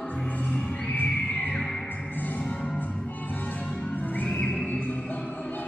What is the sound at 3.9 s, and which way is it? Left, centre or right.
Music, left.